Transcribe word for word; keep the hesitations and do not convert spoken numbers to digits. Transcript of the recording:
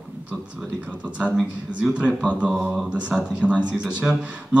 Tudi velikokrat od sedmih zjutraj pa do desetih, enajstih zvečer. No.